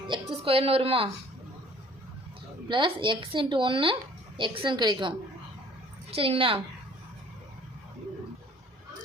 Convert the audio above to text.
X ஸ்கொயர்னு வருமா? Plus X into ஒன்று எக்ஸ்ன்னு கிடைக்கும், சரிங்களா?